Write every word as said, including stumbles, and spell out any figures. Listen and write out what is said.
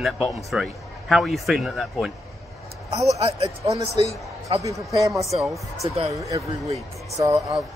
That bottom three. How are you feeling at that point? I, I, I, honestly, I've been preparing myself to go every week. So I've.